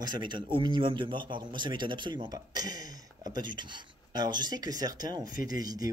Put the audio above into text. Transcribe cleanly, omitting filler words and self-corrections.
Moi ça m'étonne. Au minimum de morts, pardon. Moi ça m'étonne absolument pas. Ah, pas du tout. Alors je sais que certains ont fait des vidéos.